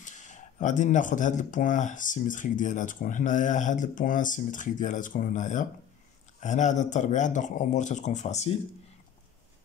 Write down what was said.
غادي ناخذ هاد ال point symétrique ديالها تكون هنايا، هاد ال point symétrique ديالها تكون هنايا. هنا عندنا التربيعات، donc الأمور تتكون facile.